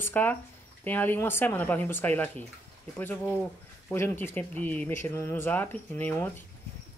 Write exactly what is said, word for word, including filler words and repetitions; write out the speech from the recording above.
Buscar, tem ali uma semana para vir buscar ele aqui. Depois eu vou... Hoje eu não tive tempo de mexer no, no zap, nem ontem.